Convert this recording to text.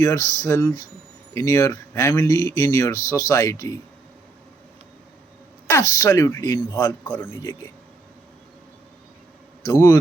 Yourself in your family, in your society. Absolutely involve করো নিজেকে। তবুও।